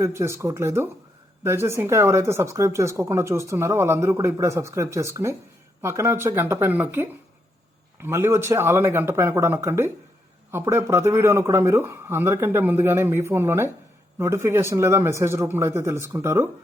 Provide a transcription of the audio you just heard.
చేసుకోవట్లేదు. దయచేసి ఇంకా ఎవరైతే సబ్స్క్రైబ్ చేసుకోకుండా చూస్తున్నారో వాళ్ళందరూ కూడా ఇప్పుడే సబ్స్క్రైబ్ చేసుకుని పక్కనే వచ్చే గంట పైన నొక్కి మళ్ళీ వచ్చే ఆలనే గంట పైన కూడా నొక్కండి. అప్పుడే ప్రతి వీడియోను కూడా మీరు అందరికంటే ముందుగానే మీ ఫోన్లోనే నోటిఫికేషన్ లేదా మెసేజ్ రూపంలో అయితే తెలుసుకుంటారు.